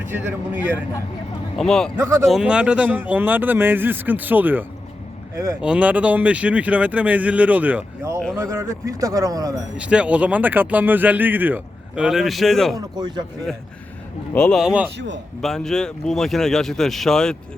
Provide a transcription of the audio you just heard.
Ederim bunun yerine. Ama Ne kadar ufak onlarda da menzil sıkıntısı oluyor. Evet. Onlarda da 15-20 kilometre menzilleri oluyor. Ya ona göre de pil takarım ona ben. İşte o zaman da katlanma özelliği gidiyor. Öyle bir şey de var. Onu koyacak bir yer. Vallahi ama İşi o. bence bu makine gerçekten şayet.